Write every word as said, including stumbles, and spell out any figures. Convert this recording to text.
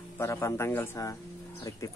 Para pantanggal sa rectifier.